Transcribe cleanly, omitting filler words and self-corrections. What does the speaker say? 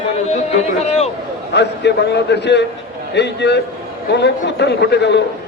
মানুষ যুদ্ধ করেছে। আজকে বাংলাদেশে এই যে গণঅভ্যুত্থান ঘটে গেল।